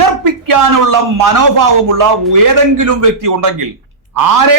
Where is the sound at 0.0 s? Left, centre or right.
Right.